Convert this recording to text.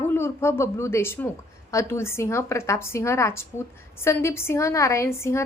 उर्फ बबलू देशमुख, अतुल सिंह, प्रतापसिंह राजपूत, संदीप सिंह, नारायण सिंह.